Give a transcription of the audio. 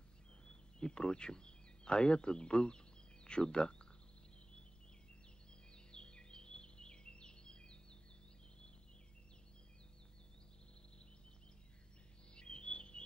и прочим. А этот был чудак.